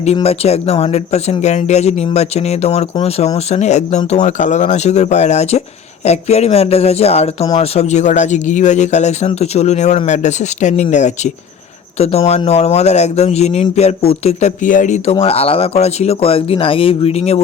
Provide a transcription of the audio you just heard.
ডিম বাচ্চা একদম 100% গ্যারান্টি আছে, ডিম বাচ্চা নিয়ে তোমার কোনো সমস্যা নেই। একদম তোমার কালো দানা চোখের পায়রা আছে, এক পেয়ারই ম্যাড্রাস আছে, আর তোমার সব যে কটা আছে গিরিবাজের কালেকশান। তো চলুন এবার ম্যাড্রাসের স্ট্যান্ডিং দেখাচ্ছি। তো তোমার নর্মাদার একদম জেনুইন পেয়ার, প্রত্যেকটা পেয়ারই তোমার আলাদা করা ছিল কয়েকদিন আগেই ব্রিডিংয়ে।